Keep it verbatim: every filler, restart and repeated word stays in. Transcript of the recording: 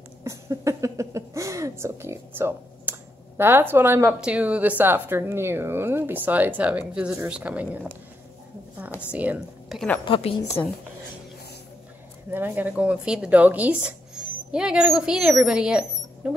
So cute. So that's what I'm up to this afternoon, besides having visitors coming and uh, seeing, picking up puppies, and, and then I gotta go and feed the doggies. Yeah, I gotta go feed everybody yet.